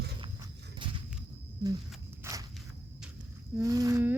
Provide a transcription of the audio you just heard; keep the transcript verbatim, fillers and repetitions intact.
อืม อืม